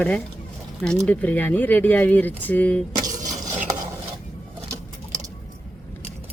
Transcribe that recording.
நண்டு பிரியாணி ரெடி ஆகிருச்சு.